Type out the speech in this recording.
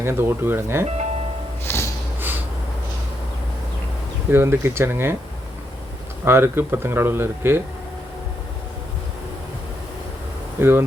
இந்த ஓட்டு வீடுங்க. இது வந்து கிச்சனுங்க. 6க்கு 10ங்கிற அளவில் இருக்குது. இது வந்து.